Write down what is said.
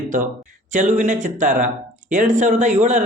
ಚೆಲುವಿನ ಚಿತ್ತಾರ. 2007ರ.